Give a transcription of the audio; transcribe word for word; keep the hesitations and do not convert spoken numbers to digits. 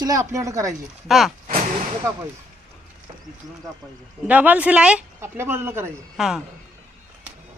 शिलाई आपल्याकडे करायची. हा. इकडं कापायची. इकडून कापायचं. डबल शिलाई. आपल्या बाजूला करायची. हा.